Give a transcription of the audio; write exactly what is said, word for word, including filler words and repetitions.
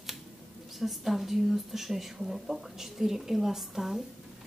Состав девяносто шесть хлопок, четыре эластан.